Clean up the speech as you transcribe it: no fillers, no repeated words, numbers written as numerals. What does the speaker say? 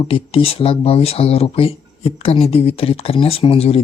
कोटी 30 लाख 22 हजार रुपये इतका निधी वितरित करण्यास मंजुरी.